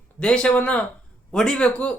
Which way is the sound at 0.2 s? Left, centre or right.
Centre.